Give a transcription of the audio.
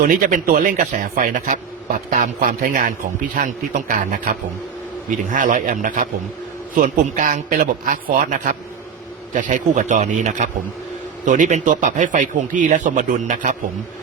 ตัวนี้จะเป็นตัวเร่งกระแสไฟนะครับ ปรับตามความใช้งานของพี่ช่างที่ต้องการนะครับผม มีถึง 500 แอมป์นะครับผม ส่วนปุ่มกลางเป็นระบบ Arc Force นะครับ จะใช้คู่กับจอนี้นะครับผม ตัวนี้เป็นตัวปรับให้ไฟคงที่และสมดุลนะครับผม